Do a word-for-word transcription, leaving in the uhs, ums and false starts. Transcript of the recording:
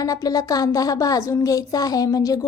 आपल्याला कांदा हा भाजून घ्यायचा आहे, म्हणजे.